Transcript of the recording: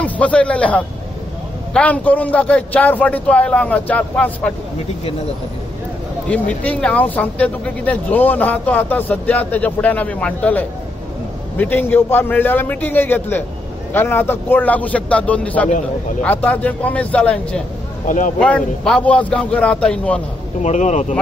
फसयलेले आहात. काम करून दाखय. 4 फाटी तूं आयला हांगा, 4-5 फाटी. मिटींग केन्ना जाता? ही मिटींग हांव सांगते तुका कितें झोन आहा तो आतां सद्या तेज्या फुड्यान आमी मांडटले. मिटींग घेवपाक मेळ्ळें जाल्यार मिटींगय घेतले, कारण आतां कोड लागू शकता 2 दिसां भितर. आतां जें कॉमेस जाला हेंचें, पण बाबू आजगांवकर आतां इनवॉल्व आहा. तूं मडगांव रावता?